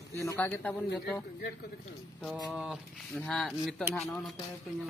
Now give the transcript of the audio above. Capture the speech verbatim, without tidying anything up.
ᱱᱚᱝᱠᱟ ᱜᱮ ᱛᱟᱵᱚᱱ ᱡᱚᱛᱚ᱾ ᱛᱚ ᱱᱟᱦᱟᱜ ᱱᱤᱛᱚᱜ ᱱᱟᱦᱟᱜ ᱱᱚᱜᱼᱚ ᱱᱚᱛᱮ ᱯᱮ ᱧᱮᱞ।